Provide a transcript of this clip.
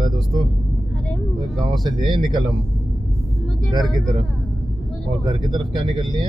दोस्तों, तो गांव से लिए निकल हम घर की तरफ, और घर की तरफ क्या निकल लिए।